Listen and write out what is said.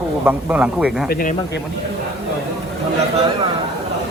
คู่เบื้องหลังคู่เอกนะฮะ เป็นยังไงบ้างเกมวันนี้ ทำราคามา